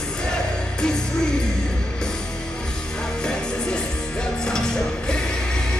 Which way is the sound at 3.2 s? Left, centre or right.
Centre.